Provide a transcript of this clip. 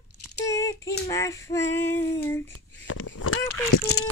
Birthday, my friend. Happy.